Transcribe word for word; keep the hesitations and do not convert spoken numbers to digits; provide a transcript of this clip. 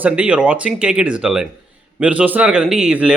అండి, you're watching K K Digital Line. మీరు చూస్తున్నారు కదండి, ఈ.